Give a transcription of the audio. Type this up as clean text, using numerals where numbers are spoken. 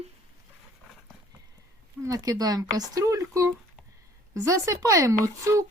Накидаємо каструльку, засипаємо цукор.